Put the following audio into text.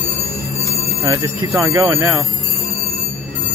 It just keeps on going now.